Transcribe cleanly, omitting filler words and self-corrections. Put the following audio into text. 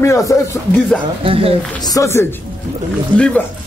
Me, I said gizzard, sausage, liver.